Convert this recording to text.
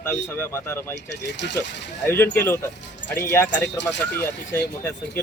27व्या माता रमाईच्या जयंतीचं आयोजन केलं होतं आणि या कार्यक्रमासाठी अतिशय मोठ्या संख्येनं.